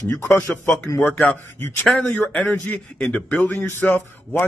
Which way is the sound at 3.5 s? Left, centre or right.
Left.